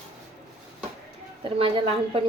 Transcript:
तर माझ्या लहानपणी.